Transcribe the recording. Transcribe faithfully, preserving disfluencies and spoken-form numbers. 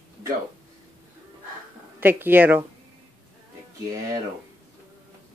Go. Te quiero. Te quiero.